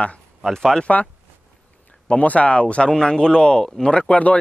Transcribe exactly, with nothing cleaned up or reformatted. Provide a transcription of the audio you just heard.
Alfalfa. Vamos a usar un ángulo, no recuerdo.